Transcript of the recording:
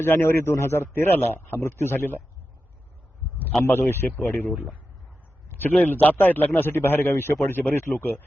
जानेवारी 2013ला हा मृत्यू झालेला आहे अंबाजोगाई शेपवाडी रोडला. सगळे जात आहेत लग्नासाठी बाहेरगावी, शेपवाडीचे बरेच लोक.